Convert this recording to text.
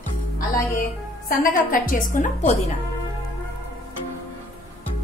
అలాగే సన్నగా కట్ చేసుకున్న పుదీనా.